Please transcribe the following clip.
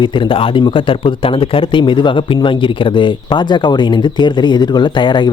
வைத்திருந்த அதிமுக தற்போது தனது கருத்தை மெதுவாக பின்வாங்கியிருக்கிறது. பாஜகவோடு இணைந்து தேர்தலை எதிர்கொள்ள தயாராகி.